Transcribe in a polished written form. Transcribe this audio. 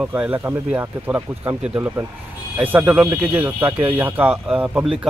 का इलाका में भी आके थोड़ा कुछ काम किए, डेवलपमेंट, ऐसा डेवलपमेंट कीजिए ताकि यहाँ का पब्लिक का।